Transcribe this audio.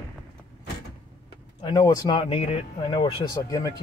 I know it's not needed. I know it's just a gimmicky